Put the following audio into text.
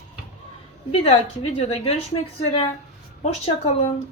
Bir dahaki videoda görüşmek üzere. Hoşça kalın.